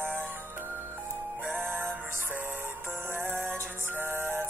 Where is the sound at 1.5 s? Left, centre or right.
Right.